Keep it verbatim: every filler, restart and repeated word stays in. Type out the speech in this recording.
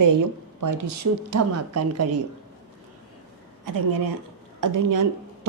യും പരിശുദ്ധമാക്കാൻ കഴിയും. അതെങ്ങനെ? അത് ഞാൻ.